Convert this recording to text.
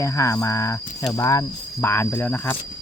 หามาแถวบ้านบานไปแล้วนะครับ